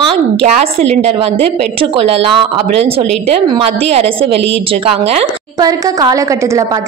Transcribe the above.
Gas cylinder வந்து பெற்றுக்கொள்ளலாம் அப்படின்னு சொல்லிட்டு மத்திய அரசு வெளியிட்டிருக்காங்க. இப்போ இருக்க காலகட்டத்தில்.